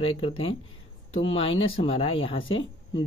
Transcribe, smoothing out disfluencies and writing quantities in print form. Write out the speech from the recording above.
करते हैं तो माइनस हमारा यहाँ से।